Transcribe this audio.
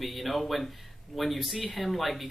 You know, when you see him like